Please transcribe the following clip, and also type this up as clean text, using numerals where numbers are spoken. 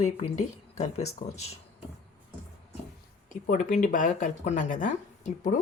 ఈ పిండి కలిపేసుకోవచ్చు. ఈ పొడిపిండి బాగా కలుపుకున్నాం కదా, ఇప్పుడు.